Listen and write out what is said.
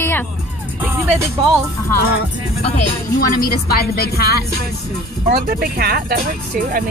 Yeah. You buy the big ball. Uh-huh. Okay, you want to meet us by the big hat? Or the big hat. That works too.